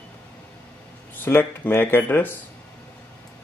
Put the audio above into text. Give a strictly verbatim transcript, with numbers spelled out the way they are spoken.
Select M A C address.